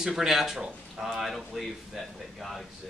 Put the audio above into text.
Supernatural. I don't believe that God exists.